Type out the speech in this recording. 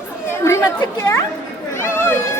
우리만 특기야?